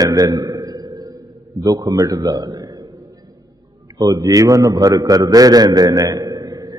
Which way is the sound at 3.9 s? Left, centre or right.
Right.